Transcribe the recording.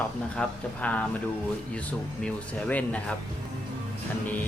นะครับจะพามาดู Isuzu Mu 7 นะครับ คันนี้